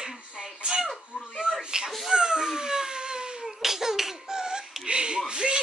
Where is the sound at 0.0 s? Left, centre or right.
Centre.